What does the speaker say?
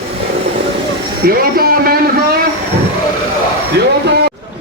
యువత మేలుకో, యువత.